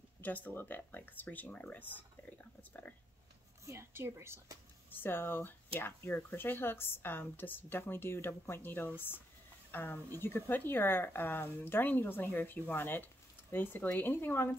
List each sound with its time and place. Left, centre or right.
0.2 s speech: left
3.6 s a woman's voice: right
4.9 s speech: left